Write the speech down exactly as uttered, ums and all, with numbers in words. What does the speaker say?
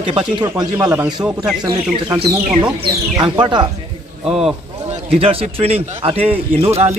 Ke paching thor ponji ma labang so puthak semne tum chan ti mum pon lo ang parta oh leadership training athe inut ali.